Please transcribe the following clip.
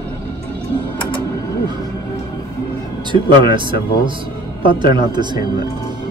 Ooh. Two bonus symbols, but they're not the same length.